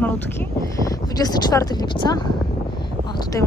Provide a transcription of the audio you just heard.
Malutki. 24 lipca. O, tutaj.